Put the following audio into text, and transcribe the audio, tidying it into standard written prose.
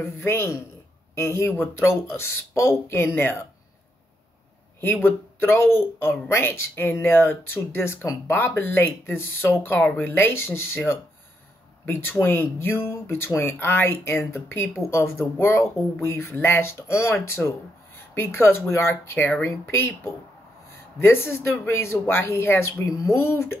Intervene, and he would throw a spoke in there. He would throw a wrench in there to discombobulate this so-called relationship between you, between I, and the people of the world who we've latched on to, because we are caring people. This is the reason why he has removed